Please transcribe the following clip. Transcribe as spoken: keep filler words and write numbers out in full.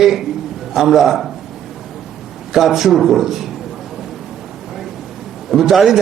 আমরা কাজ শুরু করেছি এবং তারই।